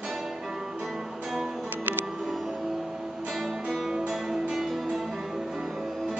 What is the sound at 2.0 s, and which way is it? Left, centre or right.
Music, right.